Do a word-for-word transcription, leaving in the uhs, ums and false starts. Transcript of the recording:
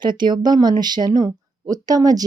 ಪ್ರತಿಯೊಬ್ಬ ಮನುಷ್ಯನು ಉತ್ತಮ.